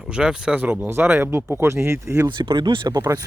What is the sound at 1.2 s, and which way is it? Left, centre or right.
Speech, right.